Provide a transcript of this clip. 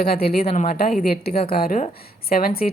తెలియదు అనమాట. ఇది Ertiga car 7 seat.